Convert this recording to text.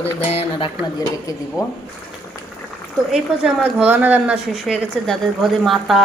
দেন ঢাকনা দিয়ে রেখে দিব। তো এই পর্যায়ে আমার ঘরানা রান্না শেষ হয়ে গেছে। যাদের ঘরে মাথা